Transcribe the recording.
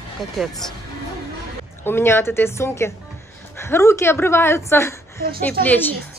Капец. У меня от этой сумки руки обрываются и плечи.